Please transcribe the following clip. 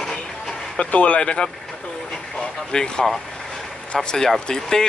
ประตูอะไรนะครับ ประตูดินขอครับ ลิงขอ ครับสยามตีตี